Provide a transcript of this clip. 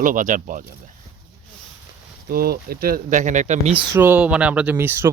বাজার পাওয়া যাবে। তো এটা দেখেন একটা মিশ্র, মানে আমরা যে মিশ্র।